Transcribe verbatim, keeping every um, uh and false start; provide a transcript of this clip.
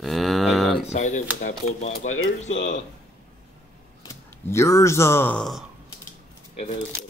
And I got excited when I pulled mine. I'm like, Urza! Urza! And there's